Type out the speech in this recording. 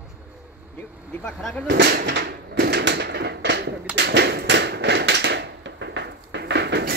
डिब्बा खड़ा कर दो।